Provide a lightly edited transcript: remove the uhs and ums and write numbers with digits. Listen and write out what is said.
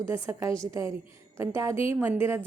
उद्या सकाळची तयारी, पण त्याआधी मंदिरात.